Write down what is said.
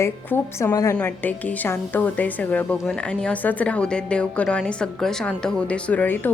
खूप समाधान वाटते की शांत होते सगळं बघून आणि असंच राहू दे, देव करो आणि सगळं शांत होऊ दे, सुरळीत.